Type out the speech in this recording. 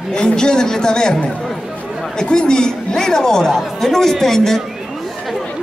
E in genere le taverne. E quindi lei lavora e lui spende.